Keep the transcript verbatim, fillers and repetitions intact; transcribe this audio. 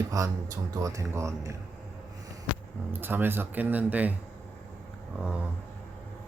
반 정도가 된 것 같네요. 음, 잠에서 깼는데 어,